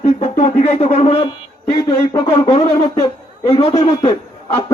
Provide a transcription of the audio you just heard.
বক্তব্য দীর্ঘায়িত করবো না, যেহেতু এই প্রখর গরমের মধ্যে, এই রোদের মধ্যে।